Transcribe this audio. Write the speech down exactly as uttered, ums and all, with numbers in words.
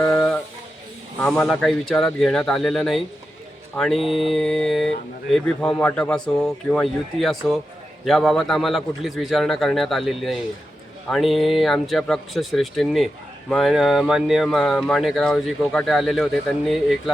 आम्हाला काही विचारात घेण्यात आलेलं नाही आणि A B form वाटप असो किंवा युती असो, याबाबत आम्हाला कुठलीच विचारणा करण्यात आलेली नाही. आणि आमच्या पक्षश्रेष्ठींनी मा मान्य मा माणिकरावजी कोकाटे आलेले होते, त्यांनी एक लाख.